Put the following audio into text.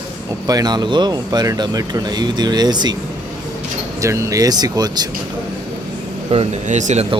34, 32 మెట్లు ఉన్నాయి. ఇది AC coach చూడండి, ఏసీలు ఎంత.